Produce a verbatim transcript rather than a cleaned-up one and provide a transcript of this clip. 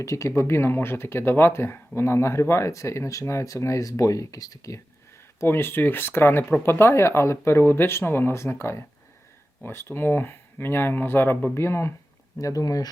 Тільки бобіна може таке давати, вона нагрівається і починаються в неї збої якісь такі. Повністю іскра не пропадає, але періодично вона зникає. Ось тому міняємо зараз бобіну. Я думаю,